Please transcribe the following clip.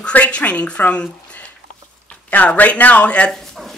Crate training from right now at